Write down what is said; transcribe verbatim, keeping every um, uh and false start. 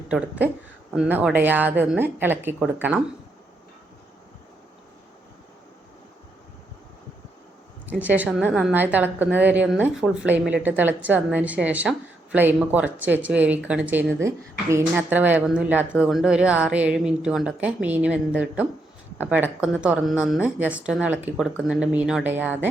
ഇട്ടുകൊടുത്ത് ഒന്ന് ഉടയാതെ ഒന്ന് ഇളക്കി കൊടുക്കണം. അതിന് ശേഷം ഒന്ന് നന്നായി തിളക്കുന്നത് വരെ ഒന്ന് ഫുൾ ഫ്ലെയിമിലിട്ട് തിളച്ച് വന്നതിന് ശേഷം ഫ്ലെയിം കുറച്ച് വെച്ച് വേവിക്കുകയാണ് ചെയ്യുന്നത്. മീനിന് അത്ര വേവൊന്നും ഇല്ലാത്തത് കൊണ്ട് ഒരു ആറ് ഏഴ് മിനിറ്റ് കൊണ്ടൊക്കെ മീൻ വെന്ത് കിട്ടും. അപ്പോൾ ഇടയ്ക്കൊന്ന് തുറന്നൊന്ന് ജസ്റ്റ് ഒന്ന് ഇളക്കി കൊടുക്കുന്നുണ്ട് മീൻ ഉടയാതെ.